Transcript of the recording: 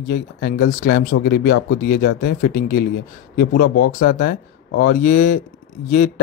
ये angles clamps वगैरह भी आपको दिए जाते हैं फिटिंग के लिए। ये पूरा बॉक्स आता है और ये।